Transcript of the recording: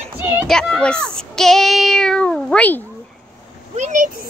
That was scary. We need to.